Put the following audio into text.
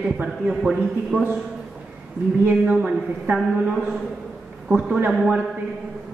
Partidos políticos, viviendo, manifestándonos, costó la muerte.